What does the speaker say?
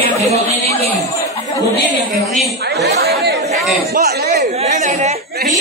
Yang kelok ini, nih. Udah yang kelok nih. Mbak, nih, nih, nih.